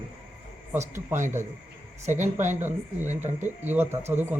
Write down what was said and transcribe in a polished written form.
First point అది. Second point ఏంటంటే యువత చదువుకున్న.